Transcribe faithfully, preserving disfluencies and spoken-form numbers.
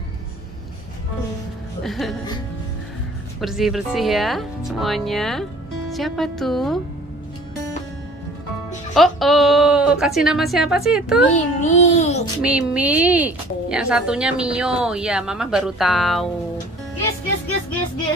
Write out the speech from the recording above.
Bersih-bersih ya semuanya. Siapa tuh? Oh, oh, kasih nama siapa sih itu? Mimi. Mimi. Yang satunya Mio. Ya, Mama baru tahu. Guys, guys, guys, guys, guys.